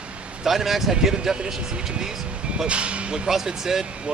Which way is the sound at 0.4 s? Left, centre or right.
Centre.